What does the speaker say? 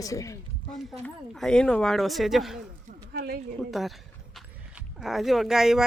છે. આ એનો વાડો છે જો ઉતાર. આ જો ગાય.